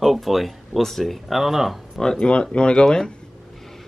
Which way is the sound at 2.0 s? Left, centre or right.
Centre.